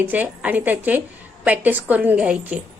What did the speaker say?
आणि त्याचे पॅटीस करून घ्यायचे.